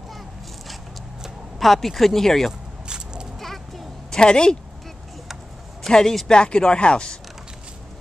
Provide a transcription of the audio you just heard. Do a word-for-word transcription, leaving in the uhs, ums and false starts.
Poppy couldn't hear you. Teddy? Teddy's back at our house.